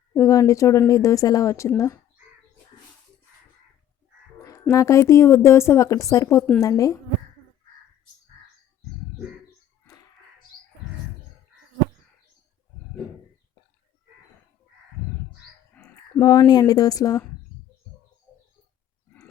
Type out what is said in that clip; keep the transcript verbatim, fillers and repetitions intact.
ఇదిగోండి చూడండి దోశ ఎలా వచ్చిందో. నాకైతే ఈ దోశ ఒకటి సరిపోతుందండి. బాగున్నాయండి దోశలు.